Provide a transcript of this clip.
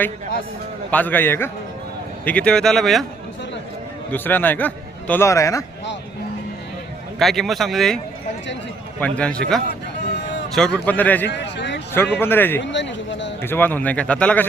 पाच गाई आहे का? ही किती वेळ आला भैया? दुसऱ्या नाही का? तोलावर आहे ना? काय किंमत सांगली? 85. 85 का? शेवट कुठपर्यंत द्यायची? शेवट कुठपर्यंत द्यायची? हिशोबान होऊन नाही का? दाताला कसे?